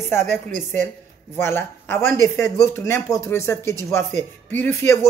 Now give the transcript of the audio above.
Ça avec le sel. Voilà. Avant de faire votre n'importe recette que tu vas faire, purifiez.